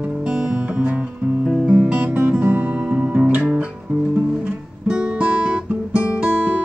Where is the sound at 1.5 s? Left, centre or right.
Centre.